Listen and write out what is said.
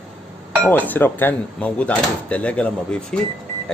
هو ال syrup كان موجود عندي في التلاجة، لما بيفيض.